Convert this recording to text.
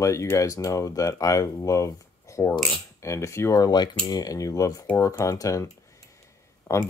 Let you guys know that I love horror, and if you are like me and you love horror content on